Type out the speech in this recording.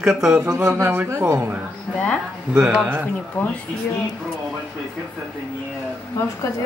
Тоже должна быть полная. Да? Да. Бабушка не полностью. Бабушка.